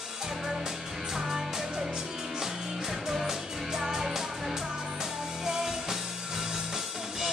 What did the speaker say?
Every time your Kachichi jingles, he dies on the cross of day.